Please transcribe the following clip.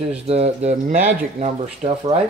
Is the magic number stuff, right?